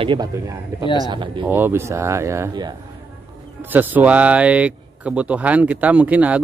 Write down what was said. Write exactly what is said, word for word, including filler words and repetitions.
Lagi batunya diperbesar lagi. Oh, bisa ya. Iya. Sesuai kebutuhan kita mungkin.